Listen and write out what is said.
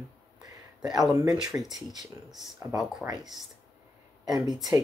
The elementary teachings about Christ and be taken.